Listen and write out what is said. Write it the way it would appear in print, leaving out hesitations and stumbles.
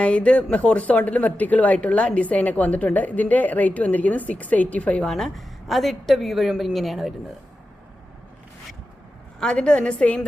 ഇത് ഹൊറിസോണ്ടലും വെർട്ടിക്കലുമായിട്ടുള്ള ഡിസൈനൊക്കെ വന്നിട്ടുണ്ട്. ഇതിന്റെ റേറ്റ് വന്നിരിക്കുന്നത് 685 ആണ്. അതിട്ട വ്യൂ വരുമ്പോൾ ഇങ്ങനെയാണ് വരുന്നത്. അതിന്റെ തന്നെ സെയിം.